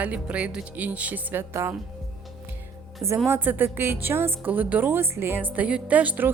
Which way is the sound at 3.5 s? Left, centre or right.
Right.